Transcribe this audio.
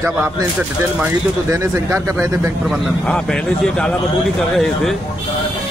जब आपने इनसे डिटेल मांगी थी तो देने से इनकार कर रहे थे बैंक प्रबंधन? हाँ, पहले से टाला मटोली कर रहे थे।